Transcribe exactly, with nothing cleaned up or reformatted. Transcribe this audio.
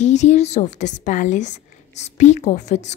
Interiors of this palace speak of its